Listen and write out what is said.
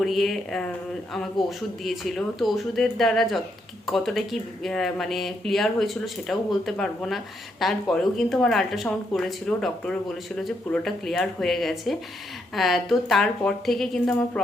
করিয়ে আমাকে ওষুধ দিয়েছিল। তো ওষুধের দ্বারা কতটা কি মানে ক্লিয়ার হয়েছিল সেটাও বলতে পারবো না। তারপরেও কিন্তু আমার আলট্রাসাউন্ড করেছিল, ডক্টরও বলেছিল যে পুরোটা ক্লিয়ার হয়ে গেছে। তো তারপর থেকে কিন্তু আমার।